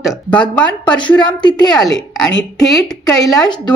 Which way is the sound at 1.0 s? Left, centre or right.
Centre.